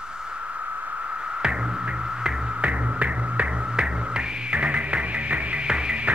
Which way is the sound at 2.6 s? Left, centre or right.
Right.